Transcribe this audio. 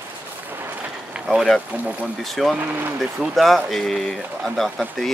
Ahora, como condición de fruta, anda bastante bien.